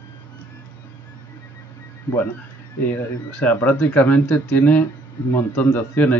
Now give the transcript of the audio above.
Bueno, o sea, prácticamente tiene un montón de opciones.